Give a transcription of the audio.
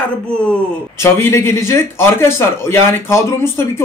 Bu. Xavi ile gelecek. Arkadaşlar yani kadromuz tabii ki.